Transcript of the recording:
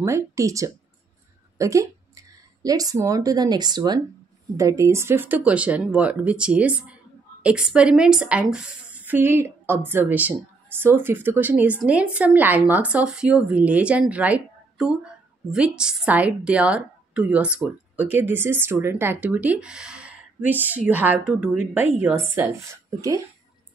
My teacher. Okay, let's move on to the next one, that is fifth question, which is experiments and field observation. So fifth question is, name some landmarks of your village and write to which side they are to your school. Okay, this is student activity which you have to do it by yourself. Okay.